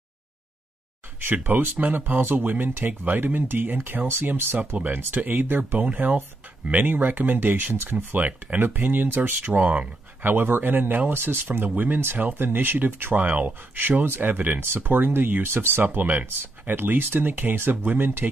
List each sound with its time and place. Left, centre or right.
1.2 s speech: right
4.7 s speech: right
7.7 s speech: right
8.2 s speech: right
8.5 s speech: right
9.5 s speech: right
10.2 s speech: right